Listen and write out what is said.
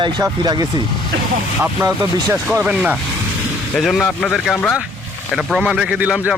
আইসা ফিরা গেছি। আপনারা তো বিশ্বাস করবেন না, এজন্য আপনাদেরকে আমরা এটা প্রমাণ রেখে দিলাম যে।